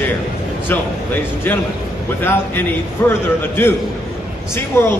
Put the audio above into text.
So, ladies and gentlemen, without any further ado, SeaWorld.